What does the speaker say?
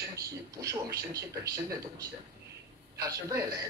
身体不是我们身体本身的东西，它是外来。